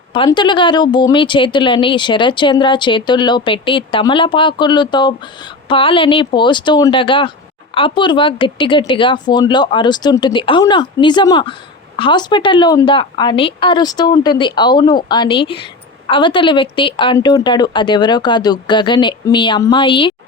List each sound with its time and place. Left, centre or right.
0.1 s speech: centre